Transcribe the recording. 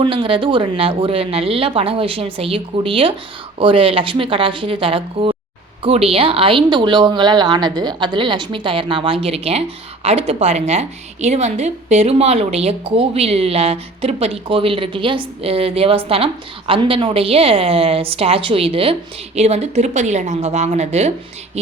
ஒன்றுங்கிறது ஒரு நல்ல பண விஷயம் செய்யக்கூடிய ஒரு லக்ஷ்மி கடாட்சத்தை தரக்கூடிய 5 உலோகங்களால் ஆனது. அதில் லக்ஷ்மி தாயார் நான் வாங்கியிருக்கேன். அடுத்து பாருங்கள், இது வந்து பெருமாளுடைய கோவிலில், திருப்பதி கோவில் இருக்கு இல்லையா, தேவஸ்தானம், அந்தனுடைய ஸ்டாச்சு இது. இது வந்து திருப்பதியில் நாங்கள் வாங்கினது.